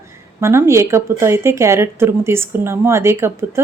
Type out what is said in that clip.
మనం ఏ కప్పుతో అయితే క్యారెట్ తురుము తీసుకున్నామో అదే కప్పుతో